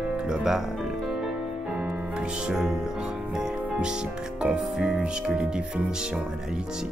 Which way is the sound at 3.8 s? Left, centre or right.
Centre.